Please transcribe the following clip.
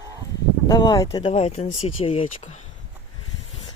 Давайте, давайте, несіть яєчко.